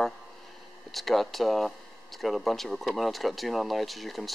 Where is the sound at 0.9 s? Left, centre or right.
Centre.